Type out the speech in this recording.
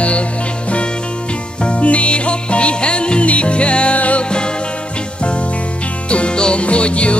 Néha pihenni kell. Tudom, hogy jó.